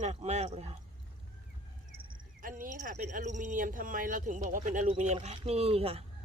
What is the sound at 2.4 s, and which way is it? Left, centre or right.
Speech, right.